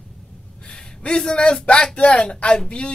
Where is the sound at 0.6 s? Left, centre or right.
Left.